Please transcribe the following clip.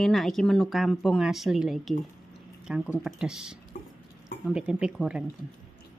Enak iki menu kampung asli lek iki. Kangkung pedes. Ambek tempe goreng.